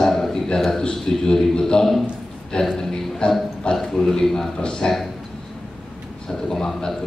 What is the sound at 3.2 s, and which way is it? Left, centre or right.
A man's voice, left.